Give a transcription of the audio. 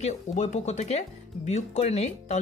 উভয় পক্ষ থেকে বিয়োগ করে নেই, তাহলে।